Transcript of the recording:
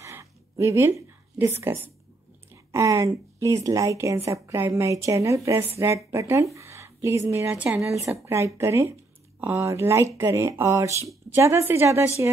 We will discuss. And please like and subscribe my channel. Press red button. Please मेरा channel subscribe करें और like करें और ज़्यादा से ज़्यादा शेयर।